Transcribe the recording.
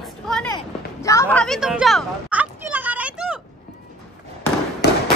कौन है? जाओ भाभी तुम जाओ। आज क्यों लगा रहा है तू?